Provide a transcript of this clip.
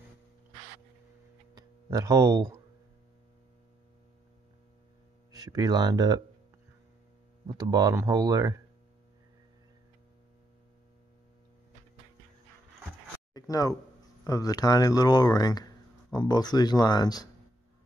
That hole should be lined up with the bottom hole there. Take note of the tiny little O-ring on both of these lines.